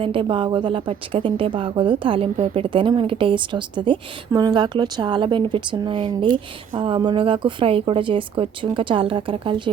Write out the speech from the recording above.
అంటే బాగోదు, అలా పచ్చిగా తింటే బాగోదు. తాలింపు పెడితేనే మనకి టేస్ట్ వస్తుంది. మునగాకులో చాలా బెనిఫిట్స్ ఉన్నాయండి. మునగాకు ఫ్రై కూడా చేసుకోవచ్చు, ఇంకా చాలా రకరకాలు.